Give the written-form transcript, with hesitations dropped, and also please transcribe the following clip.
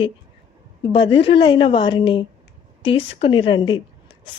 బధిరులైన వారిని తీసుకుని రండి.